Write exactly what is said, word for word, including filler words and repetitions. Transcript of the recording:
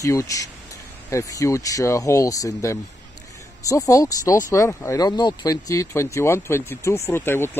Huge, have huge uh, holes in them. So folks, those were, I don't know, twenty, twenty-one, twenty-two fruit I would